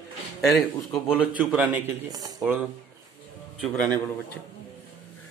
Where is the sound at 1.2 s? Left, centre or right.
Centre.